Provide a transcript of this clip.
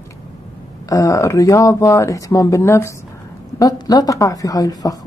الرياضة، الاهتمام بالنفس. لا تقع في هاي الفخ.